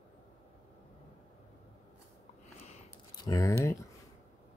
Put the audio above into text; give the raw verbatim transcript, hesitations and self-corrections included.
All right.